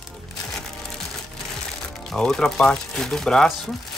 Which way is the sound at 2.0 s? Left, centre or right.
Centre.